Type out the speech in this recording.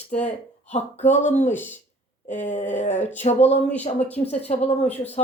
İşte hakkı alınmış, çabalamış ama kimse çabalamamış.